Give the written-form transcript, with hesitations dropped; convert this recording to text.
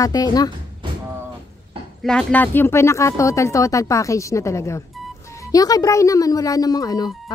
Ate, na? Lahat-lahat, yung pinaka-total-total package na talaga. Yung kay Brian naman, wala namang ano.